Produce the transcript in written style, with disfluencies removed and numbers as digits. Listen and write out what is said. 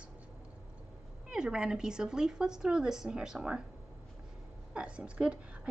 Here's a random piece of leaf. Let's throw this in here somewhere. That seems good. I